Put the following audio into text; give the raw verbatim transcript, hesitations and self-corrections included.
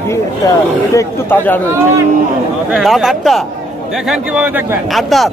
এটা এটা একটু তাজা রয়েছে। দাঁত আটটা? দেখেন কিভাবে দেখবেন। আট দাঁত।